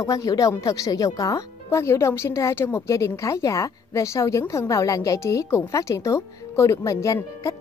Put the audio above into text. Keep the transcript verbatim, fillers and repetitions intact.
Quan Hiểu Đồng thật sự giàu có. Quan Hiểu Đồng sinh ra trong một gia đình khá giả, về sau dấn thân vào làng giải trí cũng phát triển tốt. Cô được mệnh danh cách.